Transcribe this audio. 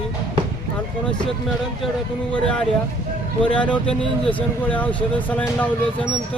आणि पुन्हा शेख मॅडम तेवढ्यातून वरे आल्या. वरे आल्यावर त्यांनी इंजेक्शन, गोळ्या, औषधं, सलाईन लावल्याच्या नंतर.